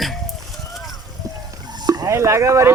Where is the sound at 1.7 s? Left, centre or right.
Right.